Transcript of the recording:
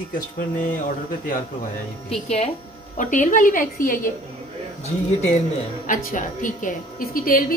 Customer ने order पे तैयार करवाया ये। ठीक है। और टेल वाली मैक्सी है ये? जी, ये टेल में है। अच्छा ठीक है। इसकी टेल भी।